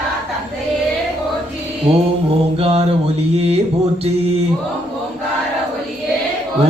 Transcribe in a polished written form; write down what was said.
ஓம் ஓங்கார ஒலியே போற்றி.